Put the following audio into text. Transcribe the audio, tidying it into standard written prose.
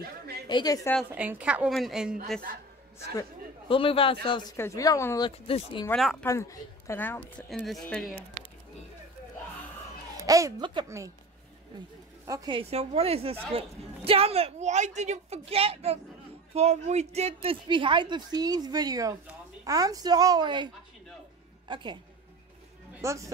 AJ Styles and Catwoman in this script. We'll move ourselves because we don't want to look at this scene. We're not pan out in this video. Hey, look at me. Okay, so what is the script? Damn it! Why did you forget before we did this behind the scenes video? I'm sorry. Okay. Let's